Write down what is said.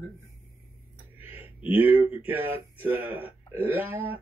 You've got to laugh.